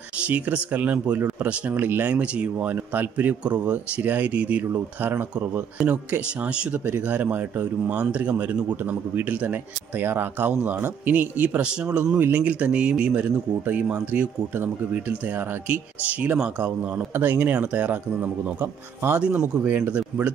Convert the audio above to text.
ശീഘ്രസ്ഖലനം പോലുള്ള പ്രശ്നങ്ങൾ ഇല്ലായ്മ ചെയ്യുവാനും താല്പര്യക്കുറവ്, ശരിയായ രീതിയിലുള്ള ഉദ്ധാരണക്കുറവ്, ഇതിനൊക്കെ ശാശ്വത പരിഹാരമായിട്ട് ഒരു മാന്ത്രിക മരുന്നുകൂട്ട് നമുക്ക് വീട്ടിൽ തന്നെ തയ്യാറാക്കാവുന്നതാണ്. ഇനി ഈ പ്രശ്നങ്ങളൊന്നും ഇല്ലെങ്കിൽ തന്നെയും ഈ മരുന്ന് കൂട്ട്, ഈ മാന്ത്രിക കൂട്ട് നമുക്ക് വീട്ടിൽ തയ്യാറാക്കി ശീലമാക്കാവുന്നതാണ്. അത് എങ്ങനെയാണ് തയ്യാറാക്കുന്നത് നമുക്ക് നോക്കാം. ആദ്യം നമുക്ക് വേണ്ടത്